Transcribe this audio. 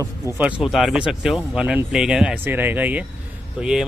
Woofers को उतार भी सकते हो, one and play ऐसे रहेगा ये। तो ये।